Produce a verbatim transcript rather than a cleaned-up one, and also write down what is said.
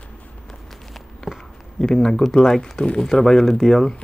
Giving a good light to Ultraviolet D L.